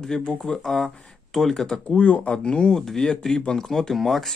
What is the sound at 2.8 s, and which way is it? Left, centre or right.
Speech, centre.